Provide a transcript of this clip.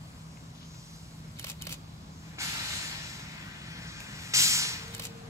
(no speech)